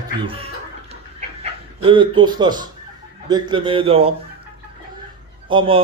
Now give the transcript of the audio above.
Diyoruz. Evet dostlar, beklemeye devam. Ama